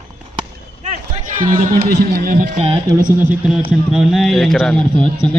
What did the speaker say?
पुन्हा एकदा पॉईंट म्हणल्या फटका, तेवढं सुंदर क्षेत्ररक्षण प्रणय यांच्या मार्फत. संघ.